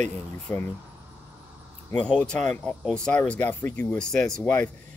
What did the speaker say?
You feel me? When whole time Osiris got freaky with Seth's wife.